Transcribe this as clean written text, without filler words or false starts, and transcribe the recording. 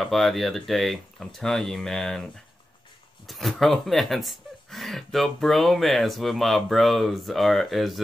By the other day, I'm telling you, man, the bromance with my bros is.